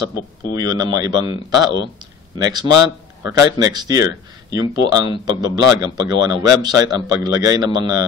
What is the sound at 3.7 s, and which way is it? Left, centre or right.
Speech, centre.